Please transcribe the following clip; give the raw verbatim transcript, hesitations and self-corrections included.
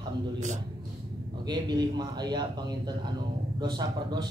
Alhamdulillah. Oke, bilih mah aya panginten anu dosa per dosa.